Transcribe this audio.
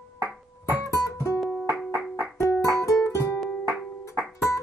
(no speech)